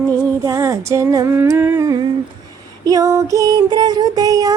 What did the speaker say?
నీరాజనం. యోగేంద్ర హృదయ.